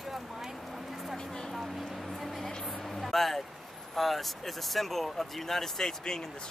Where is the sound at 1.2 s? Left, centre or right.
Centre.